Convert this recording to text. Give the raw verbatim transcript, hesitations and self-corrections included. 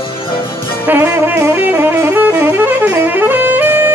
(no speech)